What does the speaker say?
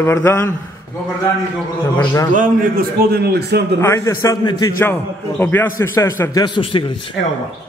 Dobar dan. Dobar dan i dobrodošli. Dobar dan. Glavni je gospodin Aleksandar. Ajde sad mi ti, ćao, objasni šta je šta, gde su štiglice? Evo ovako.